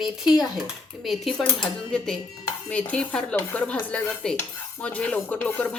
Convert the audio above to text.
मेथी आहे, ती मेथी पण भाजून घेते. मेथी फार लवकर भाजल्या जाते, मग जे लवकर लवकर.